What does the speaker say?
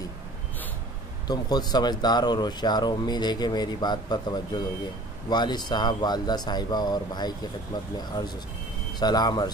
तुम खुद समझदार और होशियार हो, उम्मीद है कि मेरी बात पर तवज्जो दोगे। वालिद साहब, वालिदा साहिबा और भाई की खिदमत में अर्ज़ सलाम अर्ज़।